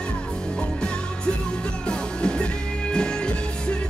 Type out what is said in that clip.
Around you, girl, me, you see.